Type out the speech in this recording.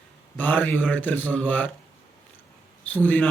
பாரதி ஒரு இடத்தில் சொல்வார், சூதினால்.